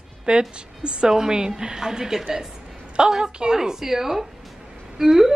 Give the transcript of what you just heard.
Bitch, so mean. I did get this. Oh, how cute. Bodysuit. Ooh.